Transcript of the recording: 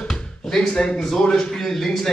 Links lenken, Sohle spielen, links lenken.